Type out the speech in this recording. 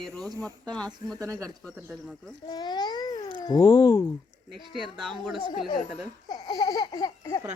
రోజు మొత్తం ఆ సుమ్మతోనే గడిచిపోతుంటుంది మాకు. ఓ. నెక్స్ట్ ఇయర్ దాము కూడా స్కూల్కి వెళ్తాడు.